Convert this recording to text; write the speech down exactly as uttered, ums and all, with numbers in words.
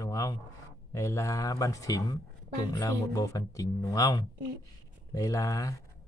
Đúng không? Đây là bàn phím, cũng là một bộ phận chính đúng không? Ừ. Đây là.